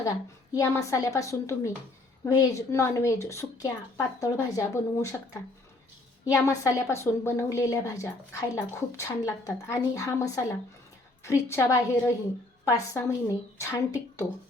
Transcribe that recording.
बघा, या मसाल्यापासून तुम्ही veg, non veg, सुक्या पातळ भाज्या बनवू शकता. या मसाल्यापासून बनवलेल्या भाज्या खायला खूप छान लागतात आणि हा मसाला फ्रीजच्या बाहेरही 5-6 महिने छान टिकतो.